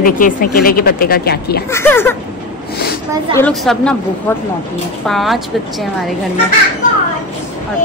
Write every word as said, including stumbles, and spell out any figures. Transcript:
देखिए इसने केले के पत्ते का क्या किया। ये लोग सब ना बहुत नौटी हैं, पांच बच्चे हैं हमारे घर में और।